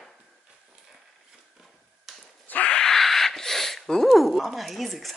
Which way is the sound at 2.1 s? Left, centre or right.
Centre.